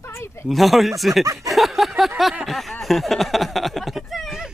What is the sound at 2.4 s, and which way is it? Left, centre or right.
Speech, centre.